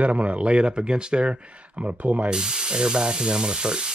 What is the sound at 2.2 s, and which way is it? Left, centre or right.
Frying, centre.